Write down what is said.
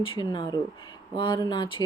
ఉన్నారు. వారు నా.